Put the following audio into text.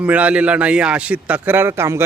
मिळालेला नाही अशी तक्रार कामगार.